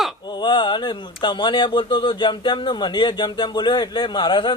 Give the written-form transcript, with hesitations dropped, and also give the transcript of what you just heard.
ઓવા, અને તમને એ બોલતો તો જેમ તેમ ને મને એ જેમ તેમ બોલ્યો, એટલે મારા છે.